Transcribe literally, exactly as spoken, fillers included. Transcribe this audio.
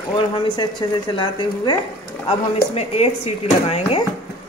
और हम इसे अच्छे से चलाते हुए अब हम इसमें एक सीटी लगाएंगे।